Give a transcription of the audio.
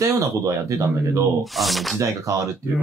たようなことはやってたんだけど、時代が変わるっていう。